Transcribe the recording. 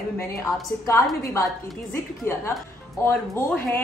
मैंने आपसे कार में भी बात की थी, जिक्र किया था, और वो है।